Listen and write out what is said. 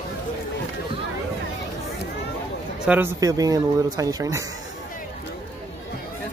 So how does it feel being in a little tiny train?